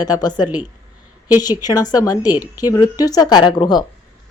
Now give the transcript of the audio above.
पसरली. हे शिक्षणाचं मंदिर की मृत्यूचं कारागृह?